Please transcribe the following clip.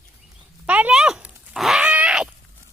ไปเร็วอ้าย